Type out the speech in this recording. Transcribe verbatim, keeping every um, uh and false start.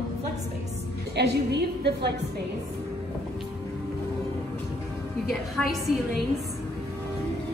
Flex space. As you leave the flex space, you get high ceilings.